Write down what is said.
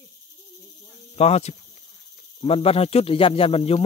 ເພາະເຮົາຊິ ບັດເຮົາຈຸດ ຢ້ານມັນຢູ່.